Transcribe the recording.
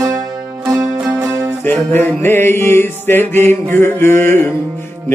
Senden ne istedim gülüm?